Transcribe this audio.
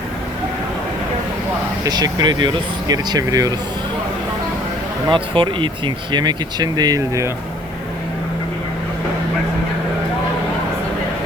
Teşekkür ediyoruz. Geri çeviriyoruz. Not for eating. Yemek için değil diyor.